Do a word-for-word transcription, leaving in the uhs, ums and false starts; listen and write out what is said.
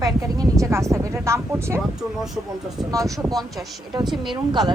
Pant cutting এর নিচে কাজ থাকবে। এটার দাম পড়ছে মাত্র নশো পঞ্চাশ টাকা। নয়শো পঞ্চাশ। এটা হচ্ছে মেরুন কালার।